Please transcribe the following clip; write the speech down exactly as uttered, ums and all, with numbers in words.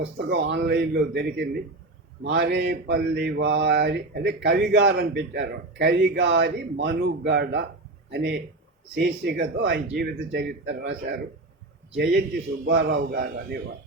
పుస్తకం ఆన్లైన్లో దొరికింది. మారేపల్లి వారి అంటే కవిగారు అని పెట్టారు. కవిగారి మనుగడ అనే శీర్షికతో ఆయన జీవిత చరిత్ర రాశారు జయంతి సుబ్బారావు గారు అనేవారు.